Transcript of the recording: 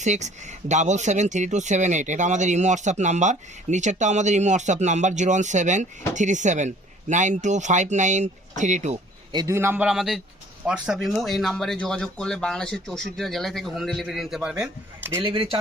6773278, এটা আমাদের imo WhatsApp number. নিচেরটা আমাদের imo WhatsApp number 01737925932। এই দুই নাম্বার আমাদের হোয়াটসঅ্যাপ ইমো। এই নাম্বারে যোগাযোগ করলে বাংলাদেশের 64টা জেলা থেকে হোম ডেলিভারি নিতে পারবেন। Delivery charge.